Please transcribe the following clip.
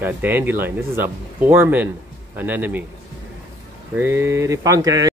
Got dandelion. This is a Borman anemone. Pretty funky.